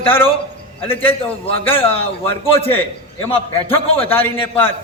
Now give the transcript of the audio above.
વધારો અને જે વર્ગો છે એમાં બેઠકો વધારીને પણ.